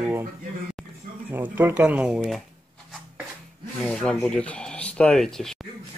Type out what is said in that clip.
Вот, только новые можно будет ставить. И